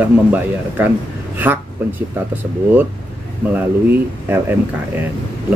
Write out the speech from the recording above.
Membayarkan hak pencipta tersebut melalui LMKN.